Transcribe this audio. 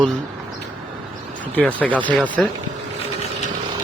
ফুল ফুটে আছে গাছে গাছে।